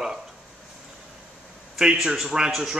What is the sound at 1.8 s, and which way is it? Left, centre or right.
Speech, centre.